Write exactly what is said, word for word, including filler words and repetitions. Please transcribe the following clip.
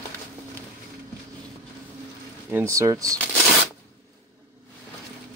Inserts.